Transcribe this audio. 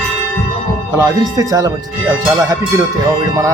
అలా అదిరిస్తే చాలా మంచిది. అవి చాలా హ్యాపీ ఫీల్ అవుతాయి. వీడు మన.